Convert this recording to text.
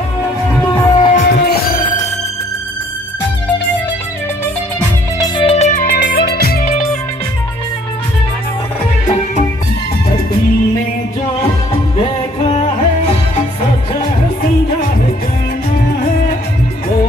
तुमने जो देखा है, सोचा है, समझा है, जाना है।